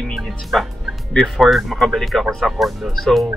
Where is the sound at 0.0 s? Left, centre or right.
Centre.